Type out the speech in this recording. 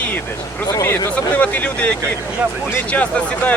Їдеш. Розумієте? Особливо ті люди, які не часто сідають.